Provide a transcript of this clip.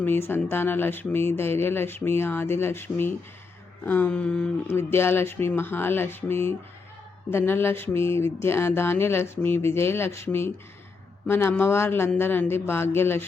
Santana Lakshmi, Dhairyalakshmi, Adilakshmi, Vidyalakshmi, Mahalakshmi, Dhanalakshmi, Dhanyalakshmi, Vijayalakshmi, మన అమ్మవార్లందరూ అండి. భాగ్యలక్ష్మి.